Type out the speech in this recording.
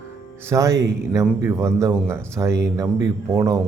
சாயை நம்பி வந்தவங்க, சாயை நம்பி போனவங்க.